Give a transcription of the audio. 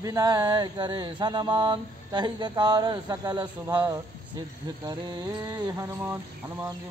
विनय करे सनमान, कही कार सकल शुभ सिद्ध करे हनुमान। हनुमान जी।